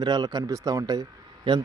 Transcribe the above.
మందిరాలు కనిపిస్తూ ఉంటాయి.